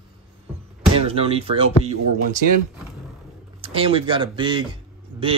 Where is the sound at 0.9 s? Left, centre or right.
Centre.